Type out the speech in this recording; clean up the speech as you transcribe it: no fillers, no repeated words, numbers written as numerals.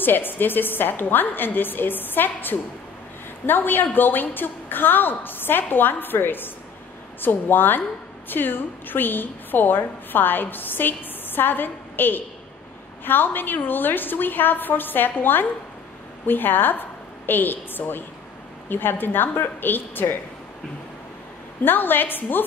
Sets. This is set 1 and this is set 2. Now we are going to count set 1 first. So 1, 2, 3, 4, 5, 6, 7, 8. How many rulers do we have for set 1? We have 8. So you have the number 8 there. Now let's move